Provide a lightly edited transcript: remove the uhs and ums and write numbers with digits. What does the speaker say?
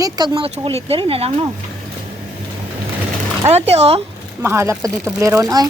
Kag mga chocolate diri na lang, no. Ano te, oh? Mahala pa dito Toblerone ay.